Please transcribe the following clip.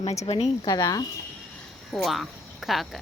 మంచి పని కదా. వా కాక.